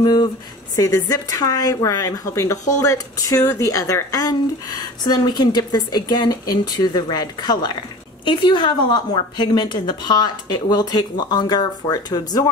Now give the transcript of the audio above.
Move, say, the zip tie where I'm helping to hold it to the other end, so then we can dip this again into the red color. If you have a lot more pigment in the pot, it will take longer for it to absorb.